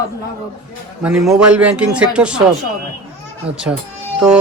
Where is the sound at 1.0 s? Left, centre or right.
Centre.